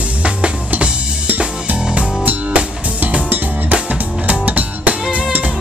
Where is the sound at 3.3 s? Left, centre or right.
Right.